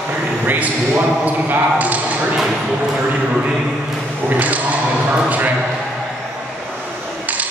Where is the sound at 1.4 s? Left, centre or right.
Right.